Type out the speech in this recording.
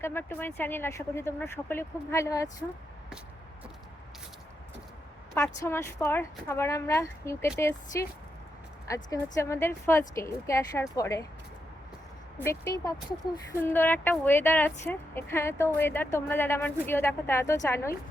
Welcome back to my channel. আশা করি তোমরা সকলে খুব ভালো আছো। 5-6 মাস পর আবার আমরা ইউকেতে এসেছি। আজকে হচ্ছে আমাদের first day UK আসার পরে। দেখতেই পাচ্ছ খুব সুন্দর একটা ওয়েদার আছে এখানে। তো ওয়েদার তোমরা যারা আমার ভিডিও দেখো তারা তো জানোই।